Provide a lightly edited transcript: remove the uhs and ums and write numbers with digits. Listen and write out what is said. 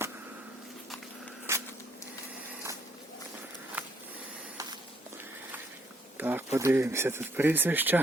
Так, подивимося тут прізвища.